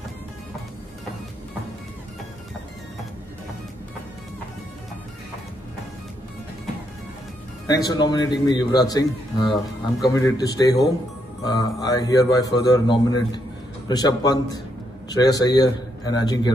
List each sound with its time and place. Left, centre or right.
7.6 s a man's voice: centre